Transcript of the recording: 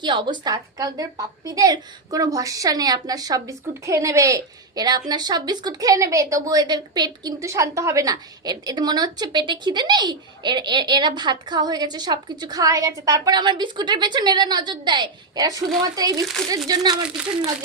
কি অবস্থা আজকালদের পাপ্পিদের, কোনো ভরসা নেই। আপনার সব বিস্কুট খেয়ে নেবে এরা, আপনার সব বিস্কুট খেয়ে নেবে, তবু এদের পেট কিন্তু শান্ত হবে না। এদের মনে হচ্ছে পেটে খিদে নেই, এরা ভাত খাওয়া হয়ে গেছে, সব কিছু খাওয়া হয়ে গেছে, তারপর আমার বিস্কুটের পেছনে এরা নজর দেয়। এরা শুধুমাত্র এই বিস্কুটের জন্য আমার পিছনে নজর।